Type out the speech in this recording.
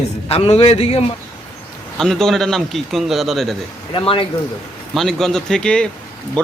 আপনাকে এদিকে। আপনার দোকানটার নাম কি, কোন জায়গা দাদা এটাতে? এটা মানিকগঞ্জ। মানিকগঞ্জ থেকে।